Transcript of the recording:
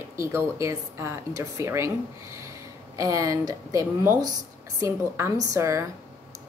Ego is interfering. And the most simple answer